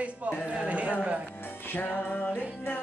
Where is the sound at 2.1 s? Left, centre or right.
Left.